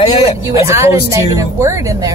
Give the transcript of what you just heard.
You would add a negative word in there.